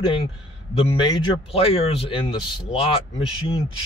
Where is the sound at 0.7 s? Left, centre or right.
Left.